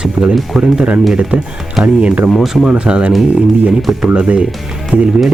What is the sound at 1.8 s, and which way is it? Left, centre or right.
Speech, right.